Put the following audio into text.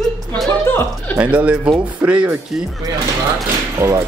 Mas cortou. Ainda levou o freio aqui. Põe a placa. Olha lá.